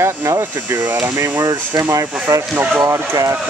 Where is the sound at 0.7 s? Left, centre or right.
Right.